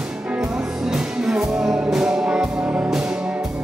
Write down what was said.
Casi me vuelve a amar.